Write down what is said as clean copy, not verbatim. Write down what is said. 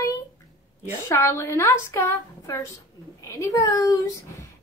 Yep. Charlotte and Asuka versus Mandy Rose.